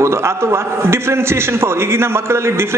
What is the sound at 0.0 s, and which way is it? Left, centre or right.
A man's voice, right.